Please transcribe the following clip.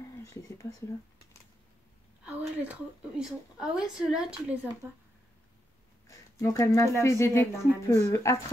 Je les ai pas ceux-là. Ah ouais, les trop. Ils sont. Ah ouais, ceux-là, tu les as pas. Donc elle m'a fait des découpes à.